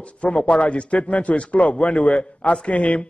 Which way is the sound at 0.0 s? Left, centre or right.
Left.